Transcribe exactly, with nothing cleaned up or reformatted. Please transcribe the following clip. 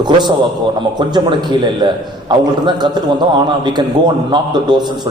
குரோசாவாக்கோ நம்ம கொஞ்சம் கூட கீழே இல்லை. அவங்கள்ட்ட தான் கற்றுட்டு வந்தோம். ஆனால் we can go and knock the doors.